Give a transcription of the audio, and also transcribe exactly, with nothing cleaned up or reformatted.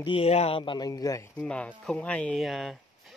Đi bằng là người nhưng mà không hay.